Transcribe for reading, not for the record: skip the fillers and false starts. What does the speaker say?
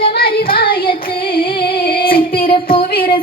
മരിവായത്ത്. ചിത്തിരപ്പൂവിര.